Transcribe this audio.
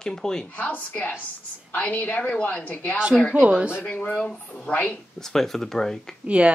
Point? House guests, I need everyone to gather in the living room right. Let's wait for the break. Yeah.